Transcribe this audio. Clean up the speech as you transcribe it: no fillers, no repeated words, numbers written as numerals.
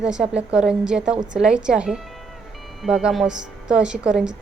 अशा आपल्या करंजी आता उचलायची आहे. बघा मस्त अशी करंजी.